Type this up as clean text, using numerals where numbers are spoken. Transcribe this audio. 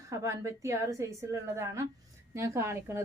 അപ്പോൾ 56 സൈസിലുള്ളതാണ് ഞാൻ കാണിക്കുന്നത്.